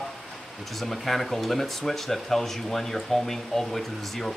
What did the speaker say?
which is a mechanical limit switch that tells you when you're homing all the way to the zero